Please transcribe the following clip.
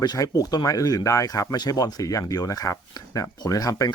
ไปใช้ปลูกต้นไม้อื่นๆได้ครับไม่ใช่บอนสีอย่างเดียวนะครับเนี่ยผมจะทำเป็น